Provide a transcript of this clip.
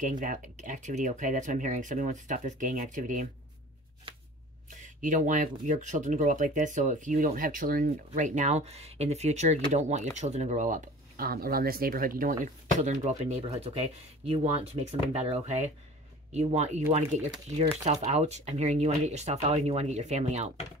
gang activity, okay? That's what I'm hearing. Somebody wants to stop this gang activity. You don't want your children to grow up like this. So if you don't have children right now, in the future, you don't want your children to grow up around this neighborhood. You don't want your children to grow up in neighborhoods, okay? You want to make something better, okay? You want to get yourself out. I'm hearing you want to get yourself out and you want to get your family out.